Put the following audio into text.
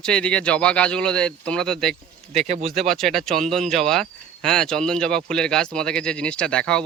এদিকে জবা গাছগুলো তোমরা তো দেখে বুঝতে পারছো এটা চন্দন জবা। হ্যাঁ, চন্দন জবা ফুলের গাছ। তোমাদেরকে যে জিনিসটা দেখাবো।